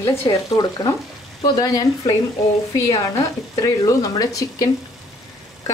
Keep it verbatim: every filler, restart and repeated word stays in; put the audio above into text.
ചേർത്ത് കൊടുക്കണം. അപ്പോൾ ഇതാ ഞാൻ ഫ്ലെയിം ഓഫ് ചെയ്യാണ്. ഇത്രയേ ഉള്ളൂ നമ്മുടെ ചിക്കൻ.